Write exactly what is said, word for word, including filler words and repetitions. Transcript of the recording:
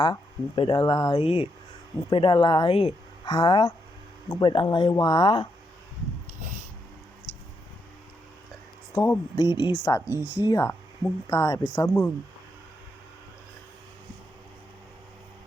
มึงเป็นอะไร มึงเป็นอะไร ฮะ มึงเป็นอะไรวะ ส้มตีนอีสัตว์อีเหี้ย มึงตายไปซะมึง